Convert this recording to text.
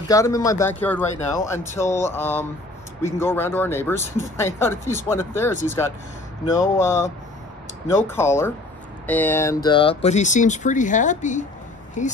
I've got him in my backyard right now until we can go around to our neighbors and find out if he's one of theirs. He's got no collar, and but he seems pretty happy. He